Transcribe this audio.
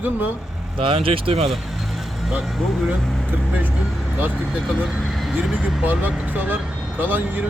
Duydun mu? Daha önce hiç duymadım. Bak bu ürün 45 gün lastikte kalır. 20 gün parlaklık sağlar. Kalan 20